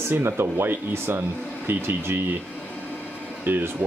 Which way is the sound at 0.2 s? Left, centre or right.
Right.